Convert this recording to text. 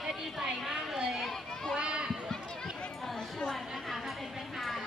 และดีใจมากเลยเพราะว่า ชวนนะคะมาเป็นประธาน